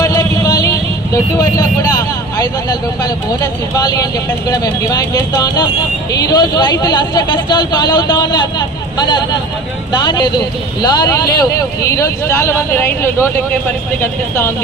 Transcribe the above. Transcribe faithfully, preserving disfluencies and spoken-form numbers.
వడ్లకు ఇవ్వాలి, దొడ్డు వడ్లకు కూడా ఐదు వందల రూపాయల బోనస్ ఇవ్వాలి అని చెప్పేసి కూడా మేము డిమాండ్ చేస్తా ఉన్నాం. ఈ రోజు రైతులు అష్ట కష్టాలు పాలవుతా ఉన్నారు. మన దాని లేదు, లారీ లేవు. ఈ రోజు చాలా మంది రైతులు రోడ్డు ఎక్కే పరిస్థితి కనిపిస్తా ఉంది.